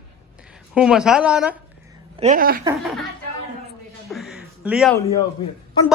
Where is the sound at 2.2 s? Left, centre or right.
Right.